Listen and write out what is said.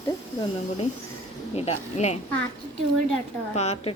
ഇതൊന്നും കൂടി ഇടാം അല്ലേ? പാർട്ട് 2 കേട്ടോ. പാർട്ട്.